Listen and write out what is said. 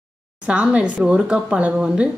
சாம அரிசி 1 கப் அளவு வந்து.